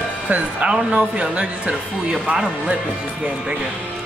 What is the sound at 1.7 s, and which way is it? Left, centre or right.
Speech, centre.